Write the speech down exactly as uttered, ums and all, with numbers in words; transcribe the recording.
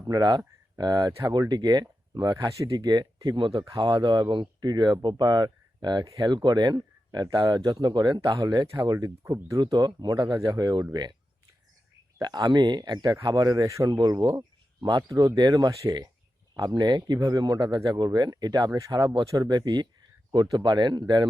আপনারা ছাগলটিকে বা খাসিটিকে ঠিকমতো খাওয়া দাওয়া এবং প্রপার খেয়াল করেন, তার যত্ন করেন, তাহলে ছাগলটি খুব দ্রুত মোটা তাজা হয়ে উঠবে। তা আমি একটা খাবারের রেশন বলবো, মাত্র দেড় মাসে আপনি কিভাবে মোটা তাজা করবেন, এটা আপনি সারা বছর ব্যাপী করতে পারেন। দেড়।